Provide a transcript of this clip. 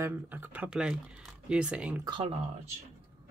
I could probably use it in collage.